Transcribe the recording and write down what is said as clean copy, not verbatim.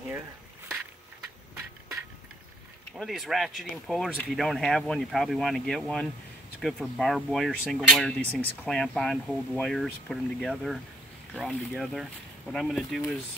Here. One of these ratcheting pullers, if you don't have one, you probably want to get one. It's good for barbed wire, single wire. These things clamp on, hold wires, put them together, draw them together. What I'm going to do is